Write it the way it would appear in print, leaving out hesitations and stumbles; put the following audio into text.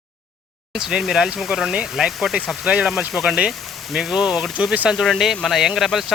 నేను మీ రాయలసీమ కుర్రోడిని. లైక్ కొట్టి సబ్స్క్రైబ్ చేయడం మర్చిపోకండి. మీకు ఒకటి చూపిస్తాను చూడండి. మన యంగ్ రెబల్.